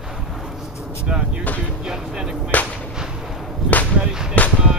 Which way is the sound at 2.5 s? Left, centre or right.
Left.